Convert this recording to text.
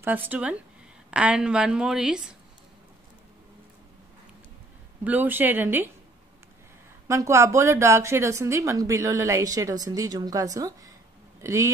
First one. And one more is blue shade అండి. మనకు అబోలో dark shade వస్తుంది, మనకు బిలోలో లైట్ షేడ్ వస్తుంది జుమ్కాస్.